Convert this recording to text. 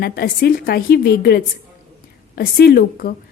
असेल काही वेगळंच. असे लोक.